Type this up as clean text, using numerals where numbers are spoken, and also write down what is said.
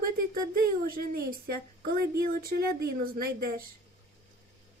Ти тоди оженився, коли білу челядину знайдеш.